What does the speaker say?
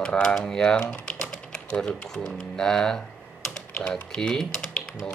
Orang yang berguna bagi.